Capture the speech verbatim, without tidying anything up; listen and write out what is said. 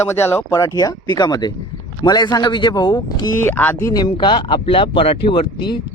मध्ये आलो पराठी या पिकामध्ये. मला हे सांगा विजय भाऊ की आधी नेमका आपल्या पराठीवरती.